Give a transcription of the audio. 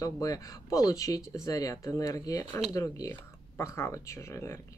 Чтобы получить заряд энергии от других, похавать чужую энергию.